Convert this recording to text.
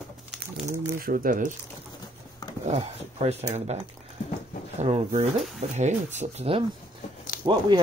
I'm not sure what that is. There's a price tag on the back. I don't agree with it, but hey, it's up to them. What we